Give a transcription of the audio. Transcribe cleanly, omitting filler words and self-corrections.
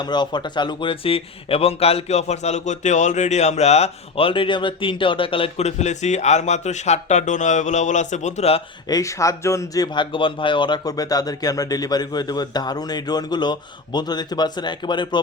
আমরা অফারটা চালু করেছি এবং কালকে অফার চালু করতে অলরেডি আমরা 3টা অর্ডার কালেক্ট করে ফেলেছি, আর মাত্র 7টা ড্রোন অ্যাভেলেবল আছে। বন্ধুরা, এই 7জন যে ভাগ্যবান ভাই অর্ডার করবে তাদেরকে আমরা ডেলিভারি করে দেবো দারুণ এই ড্রোনগুলো। বন্ধুরা দেখতে পাচ্ছেন একেবারে।